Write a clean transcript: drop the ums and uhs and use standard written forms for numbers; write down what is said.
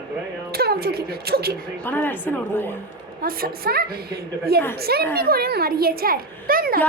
Tamam, çok iyi. Çok iyi. Bana versene orada ya. Ha, sana senin bir golün var, yeter. Ben de Ya.